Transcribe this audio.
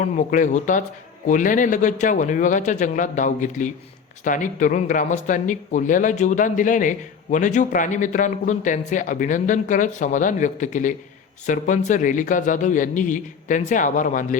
मोकळे होताच कोल्ह्याने लगतच्या वनविभागाच्या जंगलात धाव घेतली. स्थानिक तरुण ग्रामस्थांनी कोल्ह्याला जीवदान दिल्याने वनजीव प्राणीमित्रांकडून त्यांचे अभिनंदन करत समाधान व्यक्त केले. सरपंच रेलिका जाधव यांनीही त्यांचे आभार मानले.